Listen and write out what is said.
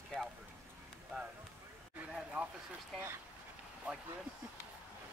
Cavalry. We would have had the officers' camp like this.